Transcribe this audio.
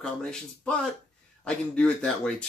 combinations, but I can do it that way